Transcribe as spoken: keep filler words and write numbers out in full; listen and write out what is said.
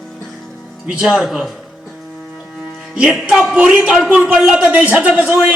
विचार कर, एका पोरीत अडकून पडला तर देशाचं कसं होईल?